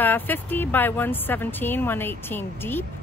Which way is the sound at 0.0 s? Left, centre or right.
Centre.